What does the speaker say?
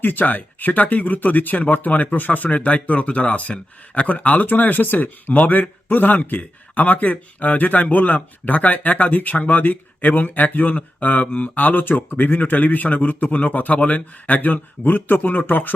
কি চায় সেটাকেই গুরুত্ব দিচ্ছেন বর্তমানে প্রশাসনের দায়িত্বরত যারা আছেন। এখন আলোচনায় এসেছে মবের প্রধানকে। আমাকে যেটা আমি বললাম, ঢাকায় একাধিক সাংবাদিক এবং একজন আলোচক বিভিন্ন টেলিভিশনে গুরুত্বপূর্ণ কথা বলেন, একজন গুরুত্বপূর্ণ টক।